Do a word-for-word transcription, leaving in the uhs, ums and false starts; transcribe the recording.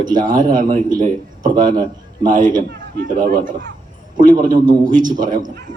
പറ്റില്ല, ആരാണ് ഇതിലെ പ്രധാന നായകൻ, ഈ കഥാപാത്രം? പുള്ളി പറഞ്ഞു, ഒന്ന് ഊഹിച്ച് പറയാൻ പറഞ്ഞു.